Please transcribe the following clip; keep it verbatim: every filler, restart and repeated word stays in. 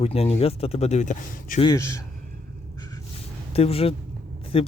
Майбутня невеста тебе дивиться. Чуєш? Ти вже ти.